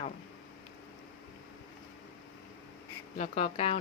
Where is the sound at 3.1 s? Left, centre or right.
Left.